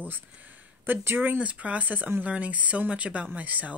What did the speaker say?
But during this process, I'm learning so much about myself.